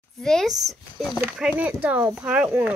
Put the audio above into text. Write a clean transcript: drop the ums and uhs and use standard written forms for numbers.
This is the pregnant doll part 1.